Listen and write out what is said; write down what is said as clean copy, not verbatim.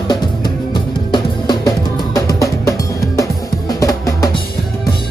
(no speech)